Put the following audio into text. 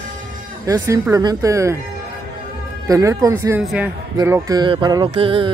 Es simplemente tener conciencia de lo que, para lo que